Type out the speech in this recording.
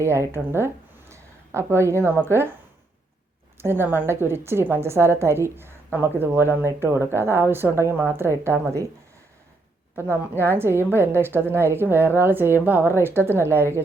ആയിട്ടുണ്ട്. അപ്പോൾ ഇനി നമുക്ക് ഇതിന്റെ മണ്ടയ്ക്ക് ഒരു ഇച്ചിരി പഞ്ചസാര തരി നമുക്കിതുപോലെ ഒന്ന് ഇട്ട് കൊടുക്കാം. അത് ആവശ്യമുണ്ടെങ്കിൽ മാത്രം ഇട്ടാൽ മതി. അപ്പം ഞാൻ ചെയ്യുമ്പോൾ എന്റെ ഇഷ്ടത്തിനായിരിക്കും, വേറൊരാൾ ചെയ്യുമ്പോൾ അവരുടെ ഇഷ്ടത്തിനല്ലായിരിക്കും.